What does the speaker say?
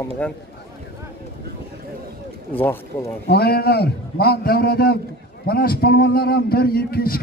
Bilan Zohid polvon. Og'aynilar, man davrada mana shu polvonlar ham 1, 2, 3.